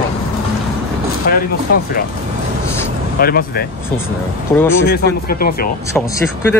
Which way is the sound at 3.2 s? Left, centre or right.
Left.